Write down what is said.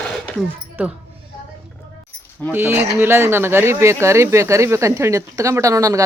ಹ್ಞೂ ತೋ. ಈಗ ಮಿಲಾದಿ ನನಗೆ ಅರಿಬೇಕು ಅರಿಬೇಕು ಅರಿಬೇಕು ಅಂತ ಹೇಳಿ ನಿತ್ಕೊಂಬಿಟ್ಟ ನೋಡಿ ನನಗೆ.